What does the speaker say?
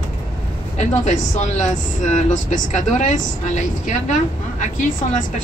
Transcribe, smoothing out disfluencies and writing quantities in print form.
Entonces son los pescadores a la izquierda. Aquí son las